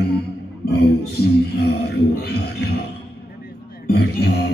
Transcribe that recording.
और संहार हो रहा था, अर्थात।